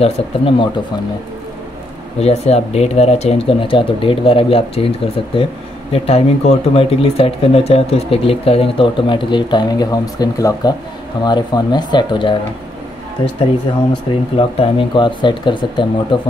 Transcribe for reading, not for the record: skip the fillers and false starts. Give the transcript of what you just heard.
कर सकते हैं अपने मोटो फ़ोन में। और जैसे आप डेट वगैरह चेंज करना चाहें तो डेट वगैरह भी आप चेंज कर सकते हैं, या टाइमिंग को ऑटोमेटिकली सेट करना चाहें तो इस पर क्लिक कर देंगे तो ऑटोमेटिकली जो टाइमिंग है home screen clock का हमारे फ़ोन में सेट हो जाएगा। तो इस तरीके से home screen clock timing को आप सेट कर सकते हैं मोटो फ़ोन।